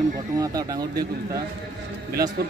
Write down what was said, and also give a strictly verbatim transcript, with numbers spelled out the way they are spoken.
ঘটনা এটা ডাঙৰ দিয়া কবিতা বিলাসপুৰ।